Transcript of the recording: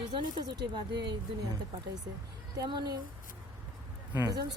দুজনই তো জুটি বাঁধে এই দুনিয়াতে পাঠাইছে, তেমনই দুজন।